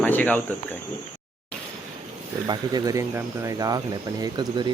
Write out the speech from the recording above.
मासे गावतात काय. तर बाकीच्या घरी आमका काही गावाक नाही, पण हे एकच घरी.